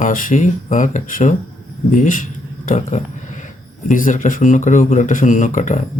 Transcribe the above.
80 ভাগ 120 টাকা। নিচের একটা শূন্য কাটা, উপরে একটা শূন্য কাটা।